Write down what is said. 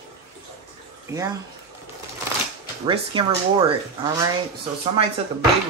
Yeah. Risk and reward. All right. So somebody took a big